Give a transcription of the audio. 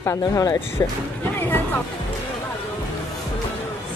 板凳上来吃。